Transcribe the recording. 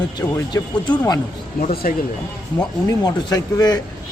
হয়েছে প্রচুর মানুষ। মোটর সাইকেলে? উনি মোটর সাইকেলে।